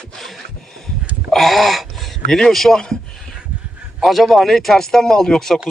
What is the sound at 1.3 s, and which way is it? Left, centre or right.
Speech, centre.